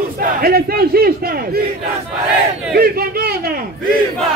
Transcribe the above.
Eleição justa! E transparente! Viva Angola! Viva!